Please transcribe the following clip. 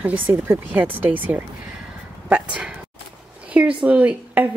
Obviously the poopy head stays here. But here's literally